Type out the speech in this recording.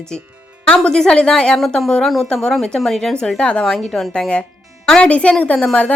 நான் புத்திசாலி தான், 250 ரூபா 150 ரூபா மிச்சம் பண்ணிட்டேன்னு சொல்லிட்டு அதை வாங்கிட்டு வந்துட்டாங்க. ஆனால் டிசைனுக்கு தகுந்த மாதிரி தான்.